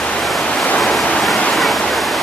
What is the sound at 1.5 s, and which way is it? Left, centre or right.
Waterfall, centre.